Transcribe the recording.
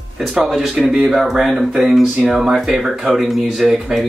It's probably just going to be about random things, you know, my favorite coding music, maybe